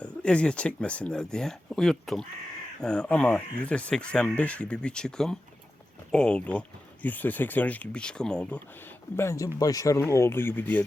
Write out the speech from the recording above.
Eziyet çekmesinler diye uyuttum. Ama %85 gibi bir çıkım oldu. %83 gibi bir çıkım oldu. Bence başarılı olduğu gibi diye.